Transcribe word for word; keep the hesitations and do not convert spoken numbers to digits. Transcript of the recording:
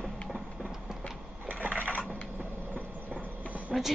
Reggie.